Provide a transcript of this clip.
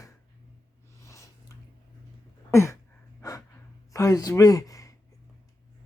82.